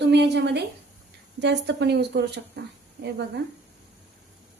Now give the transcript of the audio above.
तुम्ही याच्यामध्ये जास्त पण यूज करू शकता. हे बघा.